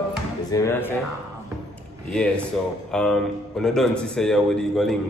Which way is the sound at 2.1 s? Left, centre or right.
Centre.